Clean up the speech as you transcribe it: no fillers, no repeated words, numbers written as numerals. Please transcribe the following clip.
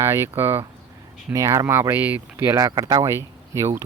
એક નિહારમાં આપણે પહેલાં કરતા હોય એવું.